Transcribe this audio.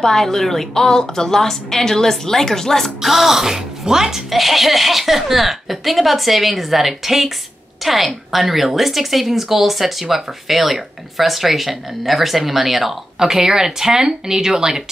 Buy literally all of the Los Angeles Lakers. Let's go! What? The thing about savings is that it takes time. Unrealistic savings goals sets you up for failure and frustration and never saving money at all. Okay, you're at a 10 and you do it like a